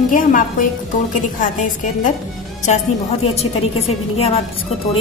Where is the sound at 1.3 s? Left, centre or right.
Left.